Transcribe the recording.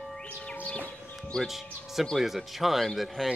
Which simply is a chime that hangs.